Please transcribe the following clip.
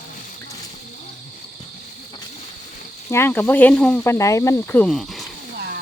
ย่างก็บ่เห็นหงปานใดมันขึม